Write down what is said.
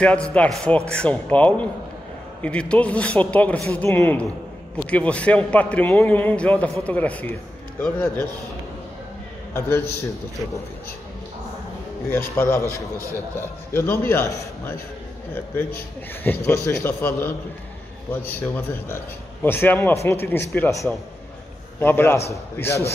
Da Arfoc São Paulo e de todos os fotógrafos do mundo, porque você é um patrimônio mundial da fotografia. Eu agradeço. Agradecido, doutor Gomide. E as palavras que você está. Eu não me acho, mas, de repente, se você está falando, pode ser uma verdade. Você é uma fonte de inspiração. Um abraço. Obrigado.